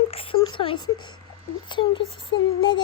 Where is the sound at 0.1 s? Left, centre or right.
Centre.